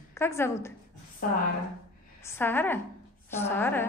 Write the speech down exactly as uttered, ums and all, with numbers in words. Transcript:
Как зовут? Сара. Сара? Сара.